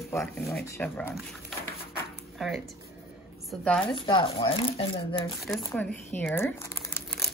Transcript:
Black and white chevron. All right, so that is that one. And then there's this one here.